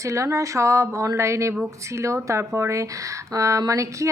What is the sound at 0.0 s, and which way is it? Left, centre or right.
A woman's voice, right.